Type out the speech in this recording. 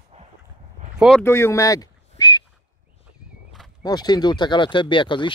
Forduljunk meg! Most indultak el a többiek az.